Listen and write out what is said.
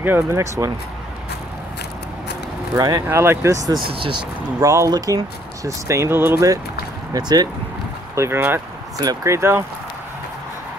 Go to the next one. Right, I like this. This is just raw looking. It's just stained a little bit. That's it. Believe it or not, it's an upgrade though.